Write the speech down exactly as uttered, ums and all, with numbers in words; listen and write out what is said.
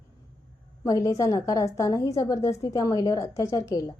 महिलेचा नकार असतानाही जबरदस्ती त्या महिलेवर अत्याचार केला.